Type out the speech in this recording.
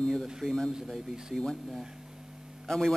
The other three members of ABC went there. And we